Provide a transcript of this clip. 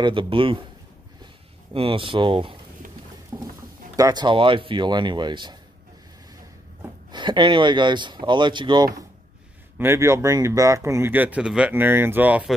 Of the blue. So that's how I feel anyways. Anyway, guys, I'll let you go. Maybe I'll bring you back when we get to the veterinarian's office.